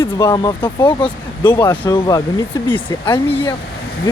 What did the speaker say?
З вами Автофокус. До вашої уваги Mitsubishi i-MiEV.